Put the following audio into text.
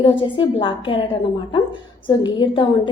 ఇది వచ్చేసి black carrot అనమాట. సో గీరుతూ ఉంటే.